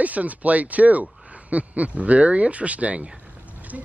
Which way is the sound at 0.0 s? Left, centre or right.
Right.